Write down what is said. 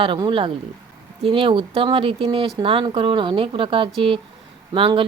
रमू लागली. तिने उत्तम रीतीने स्नान करून अनेक प्रकारची मांगलिक.